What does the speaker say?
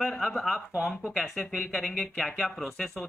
पर अब आप फॉर्म को कैसे फिल करेंगे, क्या क्या प्रोसेस होता